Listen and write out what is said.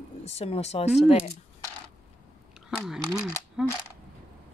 Similar size to that. Oh, no. Huh.